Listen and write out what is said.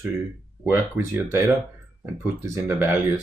to work with your data and put this in the values.